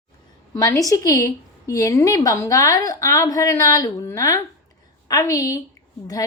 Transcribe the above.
మనిషికి ఎన్ని బంగారు ఆభరణాలు ఉన్నా అవి.